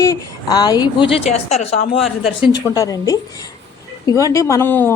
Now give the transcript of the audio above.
ఈ పూజ చేస్తారు, స్వామివారిని దర్శించుకుంటారండి. ఇదిగోండి మనము.